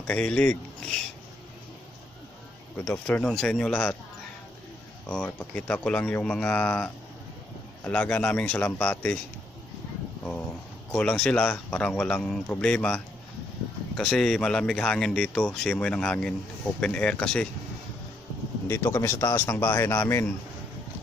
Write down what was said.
Kahilig. Good afternoon sa inyo lahat. O, ipakita ko lang yung mga alaga naming salampati. O, kulang sila, parang walang problema. Kasi malamig hangin dito, simoy ng hangin, open air kasi. Dito kami sa taas ng bahay namin.